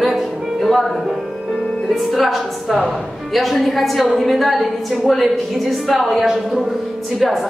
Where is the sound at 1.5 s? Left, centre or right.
Centre.